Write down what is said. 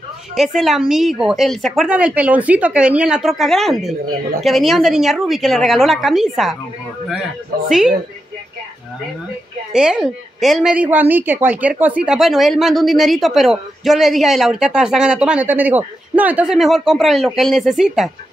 Es el amigo, ¿se acuerda del peloncito que venía en la troca grande? Que venía donde Niña Ruby, que le regaló la camisa. ¿Sí? Él me dijo a mí que cualquier cosita, bueno, él mandó un dinerito, pero yo le dije a él, ahorita están tomando. Entonces me dijo, no, entonces mejor cómprale lo que él necesita.